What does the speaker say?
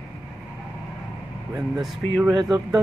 When the Spirit of the